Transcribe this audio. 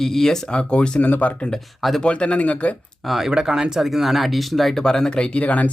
EES കോഴ്സിനെന്ന് പറഞ്ഞിട്ടുണ്ട്. അതുപോലെ തന്നെ നിങ്ങൾക്ക് ഇവിടെ കാണാൻ സാധിക്കുന്നതാണ്, അഡീഷണൽ ആയിട്ട് പറയുന്ന ക്രൈറ്റീരിയ കാണാൻ.